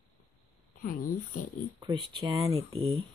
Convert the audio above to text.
Can you see? Christianity.